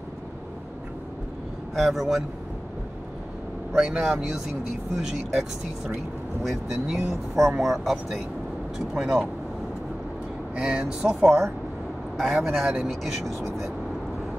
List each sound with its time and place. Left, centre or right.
1.8 s speech: centre
3.7 s speech: centre
10.5 s speech: centre
11.2 s speech: centre